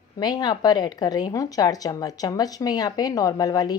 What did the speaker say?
मैं यहाँ पर ऐड कर रही हूँ 4 चम्मच। चम्मच मैं यहाँ पे नॉर्मल वाली।